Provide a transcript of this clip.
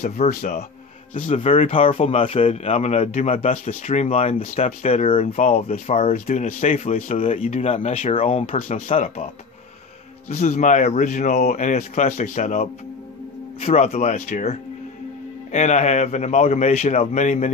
Versa. This is a very powerful method, and I'm going to do my best to streamline the steps that are involved as far as doing it safely so that you do not mess your own personal setup up. This is my original NES Classic setup throughout the last year, and I have an amalgamation of many, many